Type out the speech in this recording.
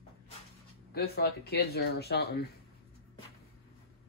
Good for like a kid's room or something.